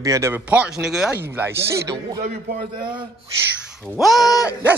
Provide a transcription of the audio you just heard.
BMW parts, nigga. I be like, shit. The BMW parts that high? What? That's